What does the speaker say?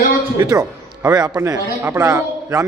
મિત્રો, હવે આપણને આપણા.